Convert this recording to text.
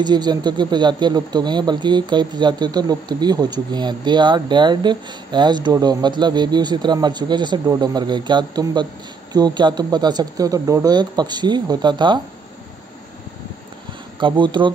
जीव जंतुओं की प्रजातियां लुप्त हो गई हैं, बल्कि कई प्रजातियां तो लुप्त भी हो चुकी हैं। They are dead as dodo, मतलब वे भी उसी तरह मर चुके हैं जैसे डोडो मर गए। क्या तुम बता सकते हो? तो डोडो एक पक्षी होता था। कबूतरों।